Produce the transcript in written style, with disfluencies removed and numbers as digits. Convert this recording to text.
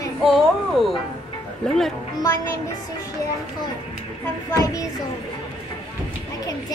Oh. Lớn lên. My name is Sushi Khôi. I'm 5 years old. I can